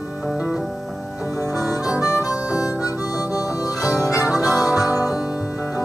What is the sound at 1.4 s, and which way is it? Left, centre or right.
Harmonica, right.